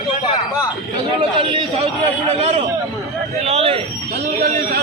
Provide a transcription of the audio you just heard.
చదువుల తల్లి సావిత్రిబాయి పూలే గారు, చదువుల తల్లి.